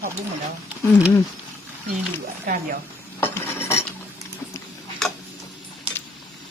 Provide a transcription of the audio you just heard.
ออกลูกหมดแล้ว อืม มีเหลือก้านเดียว